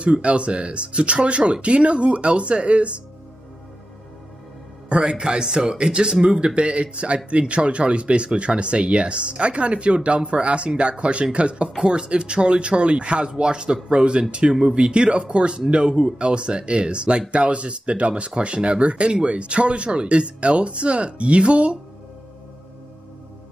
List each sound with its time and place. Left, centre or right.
0.0 s speech: right
4.8 s speech: right